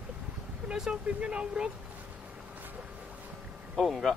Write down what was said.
Kena shoppingnya nabrak. Oh enggak.